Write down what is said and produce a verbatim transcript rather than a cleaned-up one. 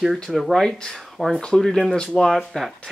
Here to the right are included in this lot. That